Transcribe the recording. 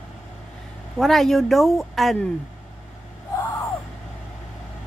What are you doing?